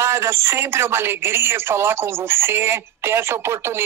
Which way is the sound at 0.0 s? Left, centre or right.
Right.